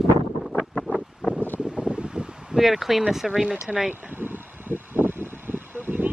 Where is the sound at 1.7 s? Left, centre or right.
Right.